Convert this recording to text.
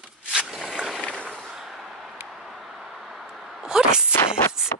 What is this?